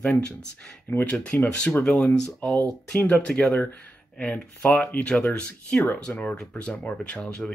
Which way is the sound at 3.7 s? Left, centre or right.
Left.